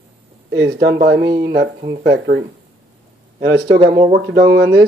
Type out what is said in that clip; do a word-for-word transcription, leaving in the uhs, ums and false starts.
is done by me, not from the factory. And I still got more work to do on this.